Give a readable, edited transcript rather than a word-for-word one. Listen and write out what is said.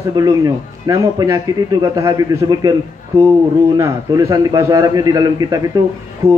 Sebelumnya. Nama penyakit itu kata Habib disebutkan Corona. Tulisan di bahasa Arabnya di dalam kitab itu.